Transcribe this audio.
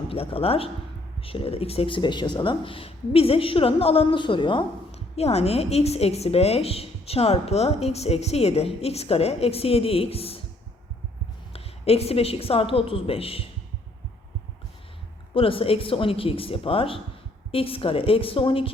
Plakalar. Şuraya da x eksi 5 yazalım. Bize şuranın alanını soruyor. Yani x eksi 5 çarpı x eksi 7. X kare eksi 7x eksi 5x artı 35. Burası eksi 12x yapar. X kare eksi 12.